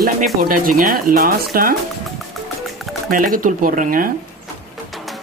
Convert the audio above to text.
எல்லாமே போட்டாச்சுங்க. லாஸ்ட்டாக மிளகுத்தூள் போடுறேங்க.